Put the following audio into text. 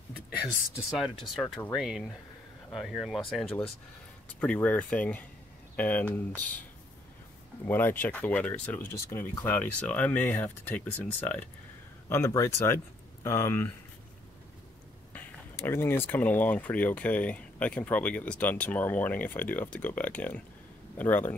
It has decided to start to rain here in Los Angeles. It's a pretty rare thing, and when I checked the weather, it said it was just going to be cloudy, so I may have to take this inside. On the bright side, everything is coming along pretty okay. I can probably get this done tomorrow morning if I do have to go back in. I'd rather